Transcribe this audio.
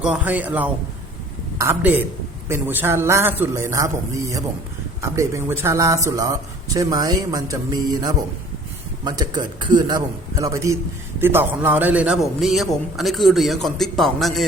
ก็ให้เรา อัปเดตเป็นเวอร์ชันล่าสุดเลยนะครับผมนี่ครับผมอัปเดตเป็นเวอร์ชันล่าสุดแล้ว ใช่ไหมมันจะมีนะผม มันจะเกิดขึ้นนะผมให้เราไปที่ TikTok ของเราได้เลยนะผมนี่ครับผม อันนี้คือเหรียญของ TikTok นั่นเอง